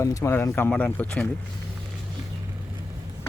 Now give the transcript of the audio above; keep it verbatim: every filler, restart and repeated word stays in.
నుంచి మనడానికి అమ్మడానికి వచ్చింది.